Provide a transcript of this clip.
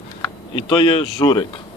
І то є журик.